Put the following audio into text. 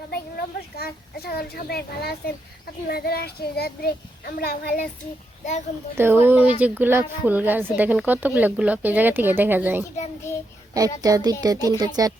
সবাইকে নমস্কার, আশা করি সবাই ভালো আছেন। আপনাদের আশীর্বাদে আমরা ভালো আছি। এখন তো ওই যে গোলাপ ফুল গাছ দেখেন, কতগুলো গোলাপ এই জায়গা থেকে দেখা যায়। একটা, দুইটা, তিনটা, চারটা।